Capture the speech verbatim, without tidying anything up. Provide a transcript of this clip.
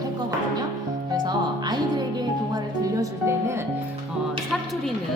할 거거든요. 그래서 아이들에게 동화를 들려줄 때는 어, 사투리는